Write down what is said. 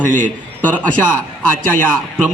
राहिले. तर अशा आजच्या या प्रमुख.